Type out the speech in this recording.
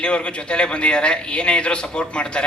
ಇಲ್ಲಿವರೆಗೂ ಜೊತೆಲೇ ಬಂದಿದ್ದಾರೆ, ಏನೇ ಇದ್ರೂ ಸಪೋರ್ಟ್ ಮಾಡ್ತಾರೆ.